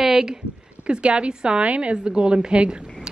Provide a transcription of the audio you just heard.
Because Gabby's sign is the golden pig.